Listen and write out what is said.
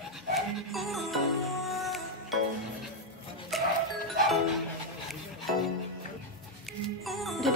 Udah.